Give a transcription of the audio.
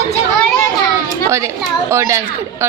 और डांस कर।